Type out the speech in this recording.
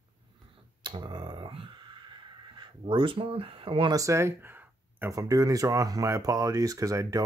Rosemon, I want to say. And if I'm doing these wrong, my apologies, because I